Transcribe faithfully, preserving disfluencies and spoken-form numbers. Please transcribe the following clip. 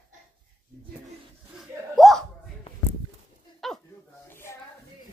Oh!